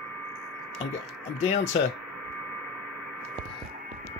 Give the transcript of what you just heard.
I'm down to.